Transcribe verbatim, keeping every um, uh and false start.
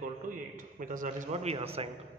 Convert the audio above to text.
Equal to eight, because that is what we assigned.